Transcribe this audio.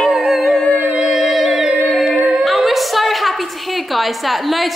And we're so happy to hear, guys, that loads